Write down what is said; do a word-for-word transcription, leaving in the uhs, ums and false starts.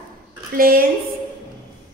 Plains.